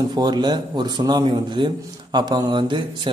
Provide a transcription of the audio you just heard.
2004 ஒரு சுனாமி வந்தது. அப்போ அங்கே வந்து